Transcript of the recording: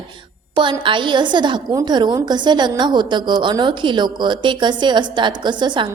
पण आई, असं धाकून ठरवून कसं लग्न होतं गं? अनोळखी लोक, ते कसे असतात कसं सांगणार?